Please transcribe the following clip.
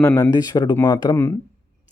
నందీశ్వరుడు మాత్రం.